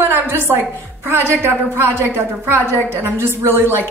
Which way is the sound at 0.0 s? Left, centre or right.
Right.